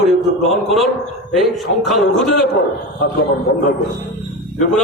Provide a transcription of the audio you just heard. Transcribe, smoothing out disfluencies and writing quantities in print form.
উদ্যোগ গ্রহণ করুন, এই সংখ্যালঘুদের উপর আক্রমণ বন্ধ করুন। ত্রিপুরা।